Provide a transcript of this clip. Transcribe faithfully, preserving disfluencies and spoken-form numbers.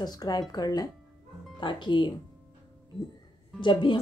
Subscribe कर लें ताकि जब भी हम।